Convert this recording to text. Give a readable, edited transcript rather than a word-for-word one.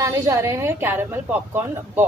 आने जा रहे हैं कैरमल पॉपकॉर्न।